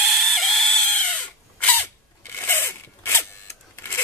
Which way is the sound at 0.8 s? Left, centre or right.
Left.